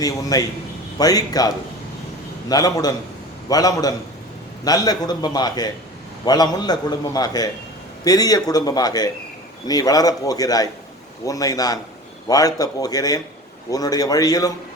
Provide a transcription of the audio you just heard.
உன்னை பழிக்காது. நலமுடன் வளமுடன் நல்ல குடும்பமாக, வளமுள்ள குடும்பமாக, பெரிய குடும்பமாக நீ வளரப்போகிறாய். உன்னை நான் வாழ்த்தப் போகிறேன். உன்னுடைய வழியிலும்.